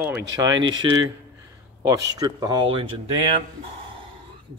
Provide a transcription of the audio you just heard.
Timing chain issue. I've stripped the whole engine down. You can